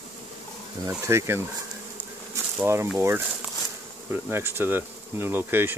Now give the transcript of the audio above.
And I've taken bottom board, put it next to the new location.